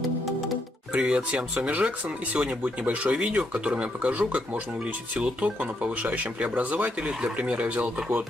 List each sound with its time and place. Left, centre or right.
0.9 s speech: centre